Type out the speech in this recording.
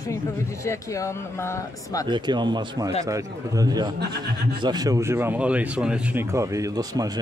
Proszę mi powiedzieć, jaki on ma smak. Jaki on ma smak, tak? Chociaż ja zawsze używam olej słonecznikowy do smażenia.